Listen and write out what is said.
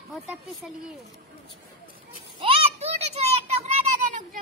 ओ तब पिसलिए। ए टूट छो, एक टोकरा दे देने।